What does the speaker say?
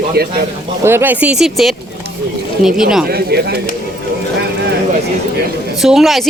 เปิดไว้ 47 นี่พี่น้อง สูง